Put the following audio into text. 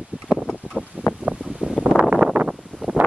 (no speech)